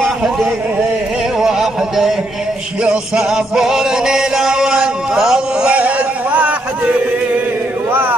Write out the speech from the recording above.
وحدي وحدي، شو صبرني لو انظلت وحدي.